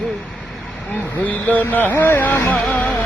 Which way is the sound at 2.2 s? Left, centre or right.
Left.